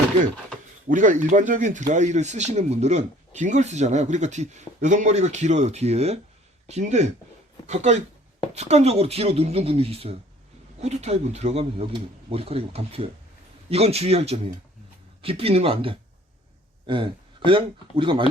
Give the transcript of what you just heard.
게 우리가 일반적인 드라이를 쓰시는 분들은 긴 걸 쓰잖아요. 그러니까 여성머리가 길어요, 뒤에. 긴데 가까이 습관적으로 뒤로 눕는 분이 있어요. 후드 타입은 들어가면 여기 머리카락이 감겨요. 이건 주의할 점이에요. 깊이 넣으면 안 돼. 예. 그냥 우리가